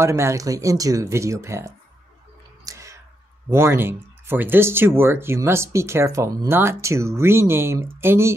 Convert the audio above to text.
Automatically into VideoPad. Warning, for this to work, you must be careful not to rename any